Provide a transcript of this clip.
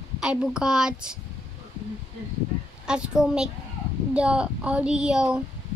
I forgot. Let's go make the audio.